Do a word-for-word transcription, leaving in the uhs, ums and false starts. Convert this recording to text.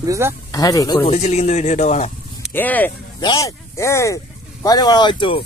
বুঝলা? হ্যাঁ রে, করেছিলি কিন্তু ভিডিওটা বানা। এ দেখ, এ কয়টা বড় হয়তো।